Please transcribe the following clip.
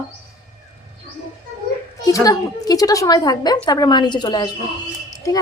কিছুটা কিছুটা সময় থাকবে, তারপরে মা নিচে চলে আসবে। ঠিক আছে।